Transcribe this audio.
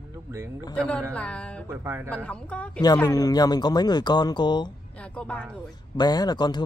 Rút điện, rút Cho nên là rút wifi ra. Mình không có kiểm tra Nhà mình có mấy người con cô? Nhà cô ba người. Bé là con thứ.